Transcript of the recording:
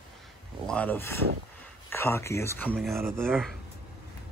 A lot of cocky is coming out of there.